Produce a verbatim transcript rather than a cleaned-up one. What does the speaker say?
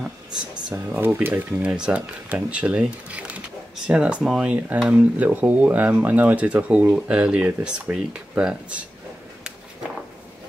So I will be opening those up eventually. So yeah, that's my um, little haul. Um, I know I did a haul earlier this week, but